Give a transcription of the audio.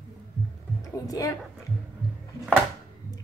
Niet in.